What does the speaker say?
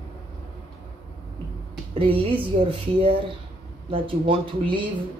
Release your fear that you want to leave.